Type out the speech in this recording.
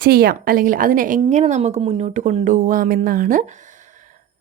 ചെയ്യാം, അല്ലെങ്കിൽ അതിനെ എങ്ങനെ നമുക്ക് മുന്നോട്ട് കൊണ്ടുപോകാമെന്നാണ്.